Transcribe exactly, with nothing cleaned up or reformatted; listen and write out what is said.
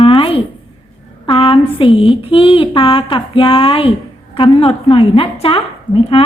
ตามสีที่ตากับยายกำหนดหน่อยนะจ๊ะเห็นไหมคะ